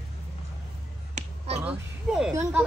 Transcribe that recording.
Bon.